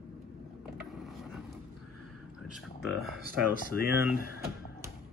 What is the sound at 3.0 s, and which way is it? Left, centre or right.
Speech, right.